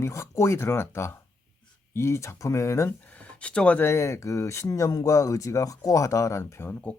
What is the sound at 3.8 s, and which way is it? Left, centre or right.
Speech, left.